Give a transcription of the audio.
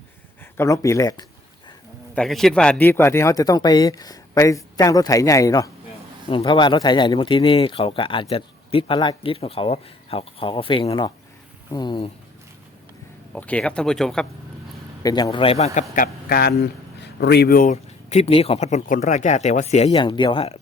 กำลังปีแรก แต่ก็คิดว่าดีกว่าที่เขาจะต้องไปจ้างรถไถใหญ่เนาะ เพราะว่ารถไถใหญ่ในบางทีนี่เขาก็อาจจะติดภารกิจของเขาเขาก็เฟงเนาะ โอเคครับท่านผู้ชมครับ เป็นอย่างไรบ้างครับกับการรีวิวคลิปนี้ของพัดพลคนรากหญ้าแต่ว่าเสียอย่างเดียวฮะ